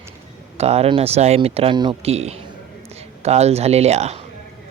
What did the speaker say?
कारण असं आहे मित्रांनो की काल झालेल्या.